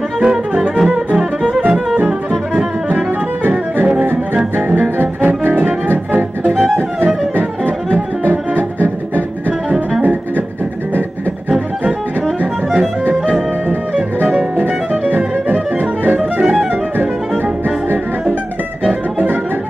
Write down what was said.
(no speech)